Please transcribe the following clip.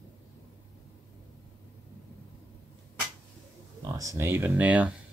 Nice and even now.